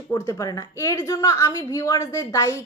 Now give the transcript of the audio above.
করতে পারে না। এর জন্য আমি ভিউয়ার্সদের দায়ী।